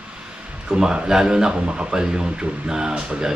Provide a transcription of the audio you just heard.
Lalo na kung makapal yung tube na pag.